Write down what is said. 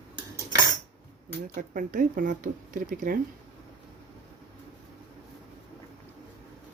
Cut பண்ணிட்டு இப்போ நான் திருப்பிக்கிறேன்.